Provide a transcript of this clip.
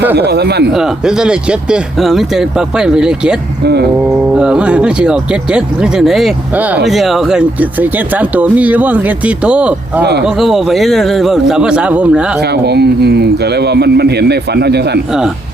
ก็สมัน เออ เห็นแต่เลข 7 ติ เออ มีแต่ปลั๊กไฟเป็นเลข 7 เออ โอ้ เออ มันสิออก 77 คือจังได๋ เออ มันสิออกกัน 7 สามตัว มีอยู่บ่ 7 สี่ตัว ผมก็บอกไป เว้าตามภาษาผมนะ ครับผม ก็เลยว่ามันเห็นในฝันเฮาจังซั่น เออ